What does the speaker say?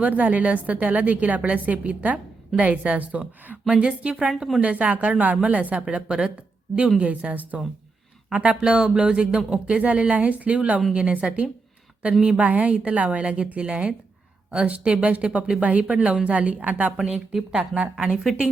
झालेलं असतं, त्याला देखील आपल्याला शेप इथं द्यायचा असतो. म्हणजेच की फ्रंट मुंड्याचा आकार नॉर्मल असा आपल्याला परत देऊन घ्यायचा असतो. आता आपलं ब्लाऊज एकदम ओके झालेलं आहे. स्लीव लावून घेण्यासाठी तर मी बाह्या इथं लावायला घेतलेल्या आहेत. Step by step आपली बाही पण लावून झाली. आता आपण एक टीप टाकणार आणि फिटिंग.